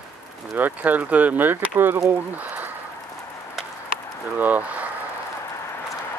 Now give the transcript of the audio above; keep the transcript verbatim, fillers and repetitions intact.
Jeg kalder det Mælkebøtteruten. Eller.